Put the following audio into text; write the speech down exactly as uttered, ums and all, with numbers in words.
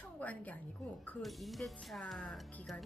청구하는 게 아니고 그 임대차 기간이.